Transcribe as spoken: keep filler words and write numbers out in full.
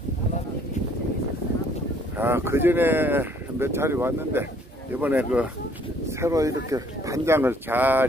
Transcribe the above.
아, 그 전에 몇 차례 왔는데 이번에 그 새로 이렇게 단장을 잘.